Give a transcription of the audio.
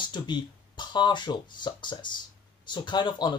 To be partial success. So kind of on a